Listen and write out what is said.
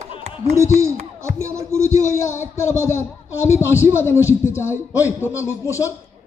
গুরুজি, আপনি আমার গুরুজি হইয়া একতারা বাজান আর আমি বাঁশি বাজানো শিখতে চাই। ওই তোর না লুজ মোশন।